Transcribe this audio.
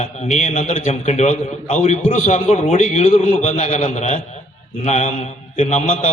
ನೀ ಏನಂದ್ರೆ ಜಮಖಂಡಿ ಒಳಗೆ ಅವ್ರಿಬ್ರು ಸ್ವಾಮಿಗಳು ರೋಡಿಗೆ ಇಳಿದ್ರು ಬಂದಾಗಲ್ಲ ಅಂದ್ರ ನಮ್ಮಂತ.